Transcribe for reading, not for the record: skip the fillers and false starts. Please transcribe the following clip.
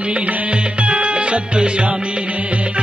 हैं, सबके स्वामी हैं।